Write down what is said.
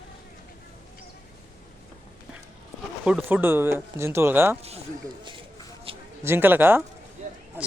Food జంతువులుగా, జింకలకా?